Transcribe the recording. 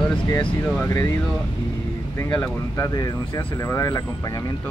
Que haya sido agredido y tenga la voluntad de denunciar, se le va a dar el acompañamiento.